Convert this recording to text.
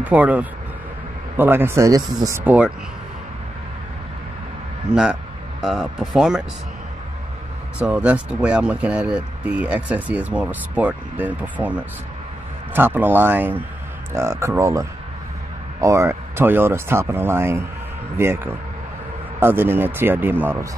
Supportive, but like I said, this is a sport, not performance. So that's the way I'm looking at it. The XSE is more of a sport than performance. Top of the line Corolla, or Toyota's top of the line vehicle, other than the TRD models.